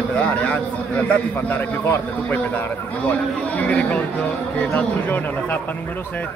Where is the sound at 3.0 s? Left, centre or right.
Centre.